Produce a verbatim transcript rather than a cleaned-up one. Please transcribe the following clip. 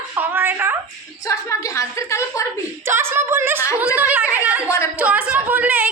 হয় না। চশমা কি হাতের কালে পরবি? চশমা পরলে সুন্দর লাগে না। পরে পরবি। চশমা পরলে।